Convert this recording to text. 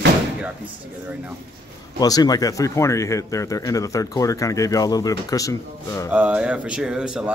Trying to get our pieces together right now. Well, it seemed like that three-pointer you hit there at the end of the third quarter kind of gave y'all a little bit of a cushion. Yeah, for sure. It was a lot.